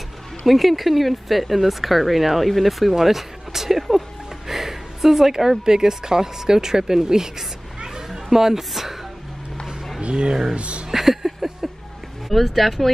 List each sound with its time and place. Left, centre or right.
0.5 s speech: centre
4.5 s a sound: centre
5.7 s speech: right
10.0 s speech: right
10.9 s a sound: centre
12.5 s speech: centre